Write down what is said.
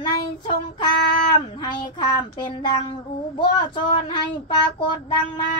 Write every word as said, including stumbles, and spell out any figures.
ในสงครามให้ข้ามเป็นดังรูบัวซ้อนให้ปรากฏดังมา